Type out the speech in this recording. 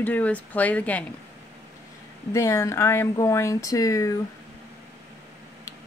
Do is play the game. Then I am going to